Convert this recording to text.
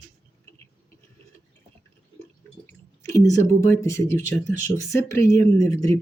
І не забувайтеся, дівчата, що все приємне в.